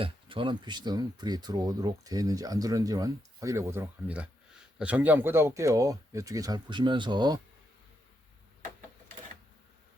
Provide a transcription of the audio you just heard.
전원 표시등 불이 들어오도록 되어 있는지 안 들어오는지만 확인해 보도록 합니다. 자, 전기 한번 꽂아 볼게요. 이쪽에 잘 보시면서.